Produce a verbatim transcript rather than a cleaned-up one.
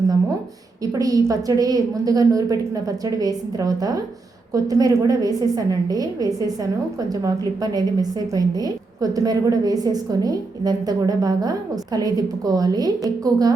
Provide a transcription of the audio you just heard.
ఇప్పుడు ఈ పచ్చడి ముందుగా నూరు పెట్టుకున్న పచ్చడి వేసిన తర్వాత కొత్తిమీర కూడా వేసేసానండి. వేసేసాను, కొంచెం ఆ క్లిప్ అనేది మిస్ అయిపోయింది. కొత్తిమీర కూడా వేసేసుకొని ఇదంతా కూడా బాగా కలియ తిప్పుకోవాలి. ఎక్కువగా.